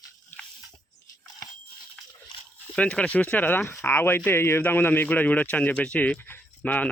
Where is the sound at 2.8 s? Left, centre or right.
Left.